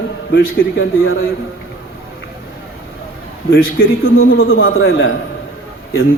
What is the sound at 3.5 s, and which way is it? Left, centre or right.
A man's voice, left.